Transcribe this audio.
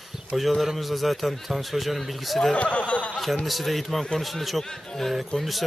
Hocalarımız da zaten Tansu Hoca'nın bilgisi de kendisi de idman konusunda çok kondisyon.